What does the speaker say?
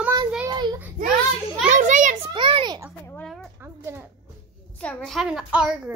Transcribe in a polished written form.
Come on, Zaya. No, Zaya, just burn it. Okay, whatever. I'm gonna. So we're having an argument.